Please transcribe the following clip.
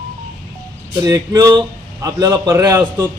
तर एकमेव आपल्याला पर्याय असतो.